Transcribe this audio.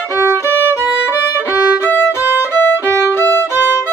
(no speech)